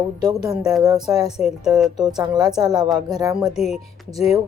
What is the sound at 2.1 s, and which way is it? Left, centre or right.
Speech, centre.